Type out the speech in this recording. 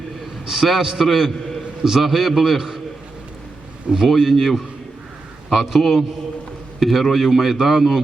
Сестри загиблих воїнів АТО і героїв Майдану.